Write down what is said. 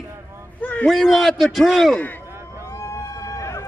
We want the truth.